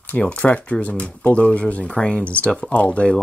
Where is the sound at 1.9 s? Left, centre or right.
Centre.